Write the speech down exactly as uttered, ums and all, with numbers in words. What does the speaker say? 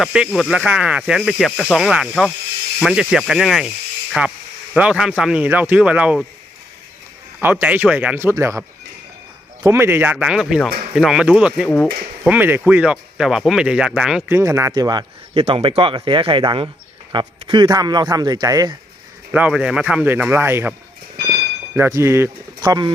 สเปครถราคาห้าแสนไปเทียบกับสองล้านเขา มันจะเทียบกันยังไงครับ เราทำซ้ำนี่เราถือว่าเรา เอาใจช่วยกันสุดแล้วครับ ผมไม่ได้อยากดังหรอกพี่น้อง พี่น้องมาดูรถนี่อูผมไม่ได้คุยหรอก แต่ว่าผมไม่ได้อยากดังถึงขนาดที่ว่าจะต้องไปเกาะกระแสใครดังครับ คือทำเราทำด้วยใจ เราไม่ได้มาทำด้วยน้ำลายครับ แล้วที่คอม